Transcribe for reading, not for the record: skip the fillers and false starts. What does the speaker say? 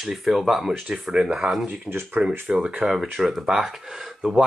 Feel that much different in the hand. You can just pretty much feel the curvature at the back. The